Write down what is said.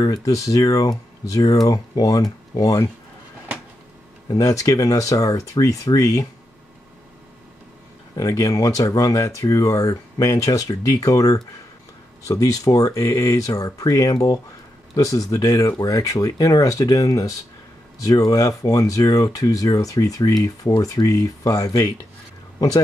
At this 0, 0, 1, 1, and that's giving us our 3, 3. And again, once I run that through our Manchester decoder, so these four AAs are our preamble. This is the data that we're actually interested in, this 0F1020334358. Once I